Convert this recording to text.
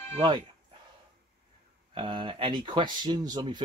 Right. Any questions on my